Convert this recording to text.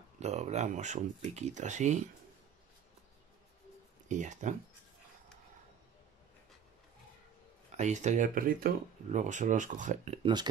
Doblamos un piquito así. Y ya está. Ahí estaría el perrito. Luego solo nos